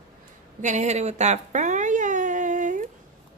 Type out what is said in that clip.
We're gonna hit it with that fire.